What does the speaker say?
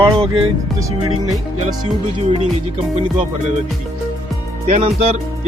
वगैरे तशी विडिंग नाही, याला CO2ची विडिंग आहे, जी कंपनीत वापरल्या जाते ती. त्यानंतर.